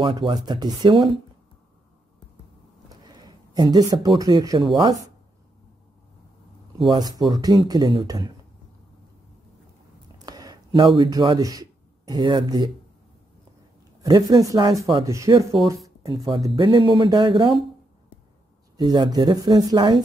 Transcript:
Point was 37, and this support reaction was 14 kilonewton. Now we draw here the reference lines for the shear force and for the bending moment diagram. These are the reference lines.